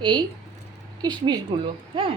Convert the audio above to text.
এই কিশমিশগুলো। হ্যাঁ।